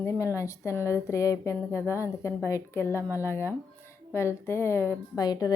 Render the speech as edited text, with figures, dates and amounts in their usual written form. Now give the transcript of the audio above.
మేము లంచ్ తినలేదు, 3 అయిపోయింది కదా, అందుకని బయటకు వెళ్ళాం. అలాగా వెళ్తే బయట.